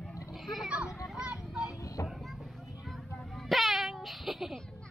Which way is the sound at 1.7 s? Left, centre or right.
Left.